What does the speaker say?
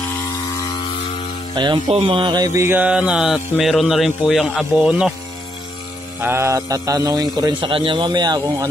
Ayan po mga kaibigan, at meron na rin po yung abono. At tatanungin ko rin sa kanya mamaya kung ano.